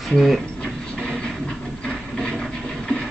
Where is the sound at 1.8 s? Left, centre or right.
Centre.